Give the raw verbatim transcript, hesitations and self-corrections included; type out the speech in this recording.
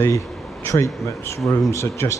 The treatment rooms are just